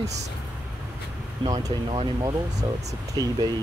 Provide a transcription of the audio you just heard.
1990 model, so it's a TB